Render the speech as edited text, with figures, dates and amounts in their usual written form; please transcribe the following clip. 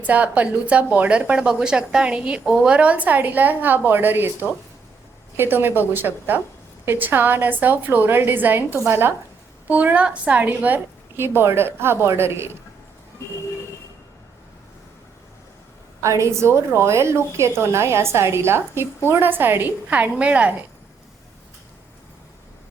चा पल्लूचा बॉर्डर पण बघू शकता आणि ही ओव्हरऑल साडीला हा बॉर्डर येतो, हे तुम्ही बघू शकता. हे छान असं फ्लोरल डिझाईन तुम्हाला पूर्ण साडीवर हा बॉर्डर येईल. आणि जो रॉयल लुक येतो ना या साडीला, ही पूर्ण साडी हँडमेड आहे.